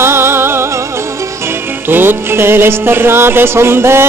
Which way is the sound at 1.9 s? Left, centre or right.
Right.